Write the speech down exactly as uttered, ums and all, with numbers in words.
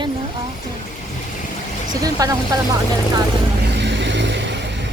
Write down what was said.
Ano, ah, okay. Siguro yung panahon pala mga Amerikano.